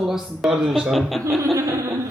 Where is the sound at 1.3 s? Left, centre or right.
Right.